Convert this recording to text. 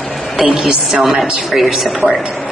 Thank you so much for your support.